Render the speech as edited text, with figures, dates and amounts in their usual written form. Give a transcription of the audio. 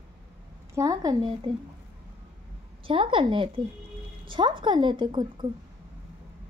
क्या कर लेते, क्या कर लेते, साफ कर लेते खुद को।